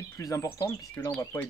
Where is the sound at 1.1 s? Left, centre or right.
Left.